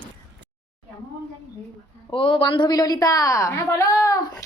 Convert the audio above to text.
ও বান্ধবী ললিতা। হ্যাঁ বলো।